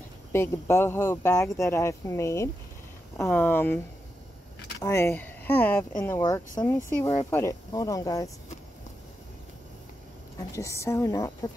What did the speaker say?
Big boho bag that I've made. I have in the works. Let me see where I put it. Hold on, guys. I'm just so not prepared.